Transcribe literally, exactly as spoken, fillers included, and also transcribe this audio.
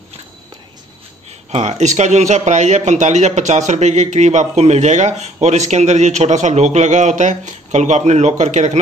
हाँ, इसका जो सा प्राइस है पैंतालीस या पचास रुपए के करीब आपको मिल जाएगा। और इसके अंदर ये छोटा सा लॉक लगा होता है, कल को आपने लॉक करके रखना।